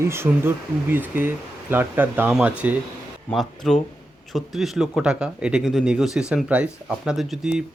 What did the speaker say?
এই সুন্দর 2 BHK ফ্ল্যাটটার দাম আছে মাত্র 36 লক্ষ টাকা। এটা কিন্তু নেগোসিয়েশন প্রাইস। আপনাদের যদি